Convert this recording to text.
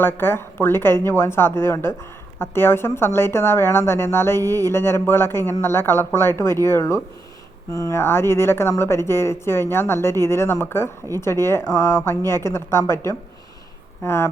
ഒക്കെ പൊള്ളി കരിഞ്ഞു പോകാൻ സാധ്യതയുണ്ട്. അത്യാവശ്യം സൺലൈറ്റ് എന്നാൽ വേണം തന്നെ, എന്നാലേ ഈ ഇലഞ്ഞരമ്പുകളൊക്കെ ഇങ്ങനെ നല്ല കളർഫുള്ളായിട്ട് വരികയുള്ളൂ. ആ രീതിയിലൊക്കെ നമ്മൾ പരിചരിച്ച് കഴിഞ്ഞാൽ നല്ല രീതിയിൽ നമുക്ക് ഈ ചെടിയെ ഭംഗിയാക്കി നിർത്താൻ പറ്റും.